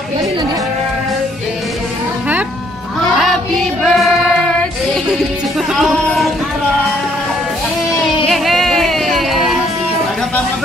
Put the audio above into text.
Happy birthday to Yay!